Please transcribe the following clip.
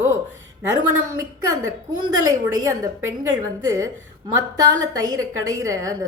நறுமணம் மிக்க அந்த கூந்தலை உடைய அந்த பெண்கள் வந்து மத்தால தயிரை கடையிற அந்த